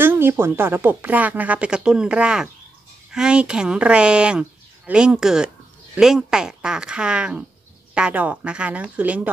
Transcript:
ซึ่งมีผลต่อระบบรากนะคะ ไปกระตุ้นราก ให้แข็งแรงเร่งเกิดเร่งแตกตาข้างตาดอกนะคะนั่นคือเร่งดอก